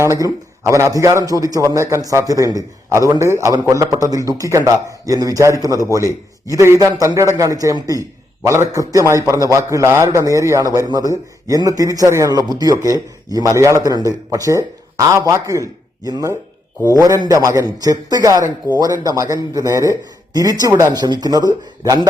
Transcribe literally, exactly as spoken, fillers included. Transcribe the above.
ആണെങ്കിലും അവൻ അധികാരം ചോദിച്ച് വന്നേക്കാൻ സാധ്യതയുണ്ട്, അതുകൊണ്ട് അവൻ കൊല്ലപ്പെട്ടതിൽ ദുഃഖിക്കണ്ട എന്ന് വിചാരിക്കുന്നത് പോലെ ഇത് എഴുതാൻ തന്റെ ഇടം കാണിച്ച എം ടി വളരെ കൃത്യമായി പറഞ്ഞ വാക്കുകൾ ആരുടെ നേരെയാണ് വരുന്നത് എന്ന് തിരിച്ചറിയാനുള്ള ബുദ്ധിയൊക്കെ ഈ മലയാളത്തിനുണ്ട്. പക്ഷേ ആ വാക്കുകൾ ഇന്ന് കോരന്റെ മകൻ, ചെത്തുകാരൻ കോരന്റെ മകന്റെ നേരെ തിരിച്ചുവിടാൻ ശ്രമിക്കുന്നത് രണ്ട്.